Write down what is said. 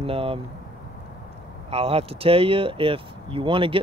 I'll have to tell you, if you want to get